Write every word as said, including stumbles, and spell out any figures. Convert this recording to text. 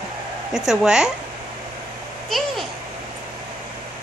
It's a what? Dance.